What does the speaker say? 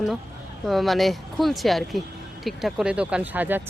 মানে খুলছে আর কি, ঠিকঠাক করে দোকান সাজাচ্ছে।